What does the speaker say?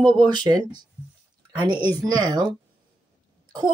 My washing, and it is now